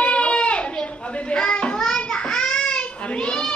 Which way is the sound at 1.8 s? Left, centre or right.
Centre.